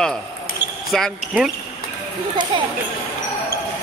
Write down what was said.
2、3，不。